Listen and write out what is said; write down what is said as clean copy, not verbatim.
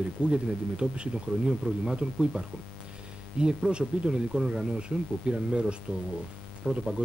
Για την αντιμετώπιση των χρονίων προβλημάτων που υπάρχουν. Οι εκπρόσωποι των ελληνικών οργανώσεων που πήραν μέρος στο Πρώτο Παγκόσμιο